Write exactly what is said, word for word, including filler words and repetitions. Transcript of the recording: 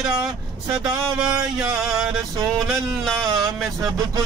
सदावा या रसूल अल्लाह, मैं सब कुछ।